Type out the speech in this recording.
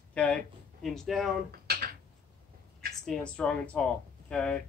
Okay, hinge down, stand strong and tall, okay?